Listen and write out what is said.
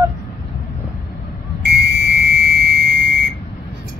(no speech)